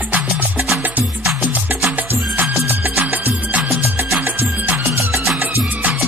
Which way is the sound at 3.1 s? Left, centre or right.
Right.